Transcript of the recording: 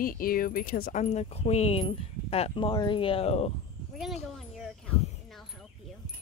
Beat you because I'm the queen at Mario. We're going to go on your account and I'll help you.